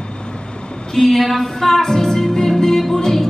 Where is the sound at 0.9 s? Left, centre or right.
Centre.